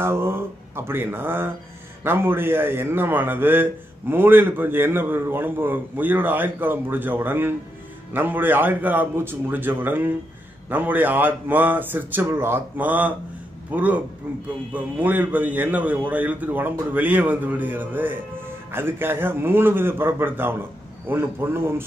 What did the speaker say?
ஆகும் அப்படின்னா, நம்முடைய எண்ணமானது மூளையில் கொஞ்சம் என்ன உடம்பு உயிரோட ஆயுட்காலம் முடிஞ்சவுடன், நம்முடைய ஆயுட்கால மூச்சு முடிஞ்சவுடன் நம்முடைய ஆத்மா, சிற்சபிள் ஆத்மா மூளையில் பதிவு என்ன இழுத்துட்டு உடம்போடு வெளியே வந்து விடுகிறது. அதுக்காக 3 வித புறப்படுத்தாகணும். ஒன்று பொண்ணு வம்சம்.